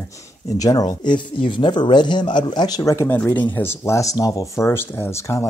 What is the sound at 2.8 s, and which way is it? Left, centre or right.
Speech, left.